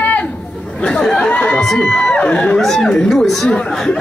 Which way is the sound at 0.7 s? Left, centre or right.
Left.